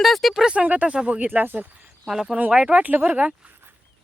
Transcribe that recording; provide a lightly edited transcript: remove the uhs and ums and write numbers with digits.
ते प्रसंग तसा बघितला असेल. मला पण वाईट वाटलं बरं का.